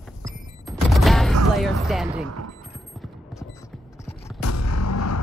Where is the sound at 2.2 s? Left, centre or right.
Right.